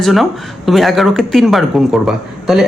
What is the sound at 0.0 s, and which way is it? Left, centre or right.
Speech, centre.